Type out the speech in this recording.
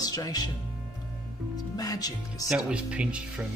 Illustration. It's magic. That was pinched from.